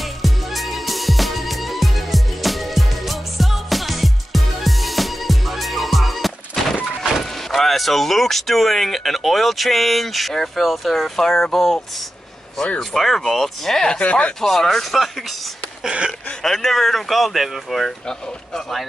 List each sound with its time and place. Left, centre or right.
0.2 s music: centre
7.0 s speech: centre
12.9 s speech: centre
13.9 s speech: left
14.4 s speech: centre
15.8 s a sound: centre
16.4 s speech: centre